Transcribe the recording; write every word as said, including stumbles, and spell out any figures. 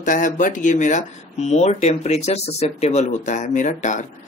होता है, बट ये मेरा more temperature susceptible होता है मेरा टार।